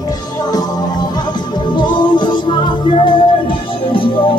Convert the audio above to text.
Możesz na mnie liczyć.